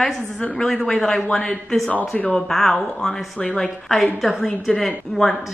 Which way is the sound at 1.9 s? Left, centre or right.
Left.